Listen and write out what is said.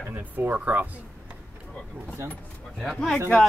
And then 4 across. Yeah. My God.